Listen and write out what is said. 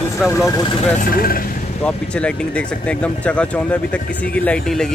दूसरा व्लॉग हो चुका है शुरू। तो आप पीछे लाइटिंग देख सकते हैं, एकदम चकाचौंध है, अभी तक किसी की लाइट नहीं लगी।